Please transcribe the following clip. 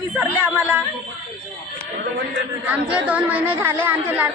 विसरले आम्हाला. आमचे 2 महिने झाले, आमचे लाड.